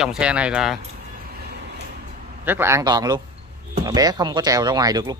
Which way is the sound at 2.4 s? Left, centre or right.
Centre.